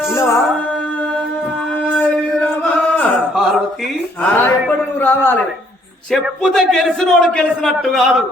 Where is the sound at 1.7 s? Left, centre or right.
Left.